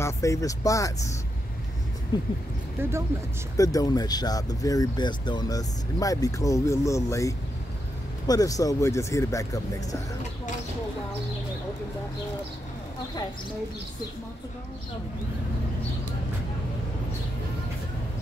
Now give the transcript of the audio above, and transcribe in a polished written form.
My favorite spots. The donut shop. The donut shop, the very best donuts. It might be closed, we're a little late. But if so, we'll just hit it back up next time. They were closed for a while and then they opened back up. Okay. Maybe 6 months ago. Okay.